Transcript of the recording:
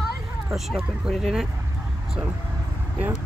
Crush it up and put it in it. So, yeah.